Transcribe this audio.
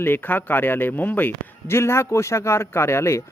लेखा कार्यालय मुंबई, जिल्हा कोषागार कार्यालय.